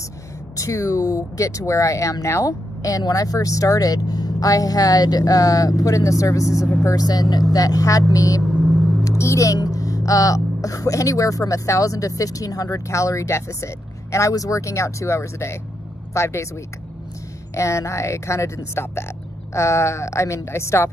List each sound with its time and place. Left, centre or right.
0.6 s speech: left
7.1 s speech: left
7.5 s speech: left
8.5 s vehicle: centre
9.0 s speech: left
17.6 s speech: left